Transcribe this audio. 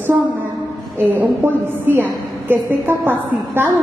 Un policía que esté capacitado.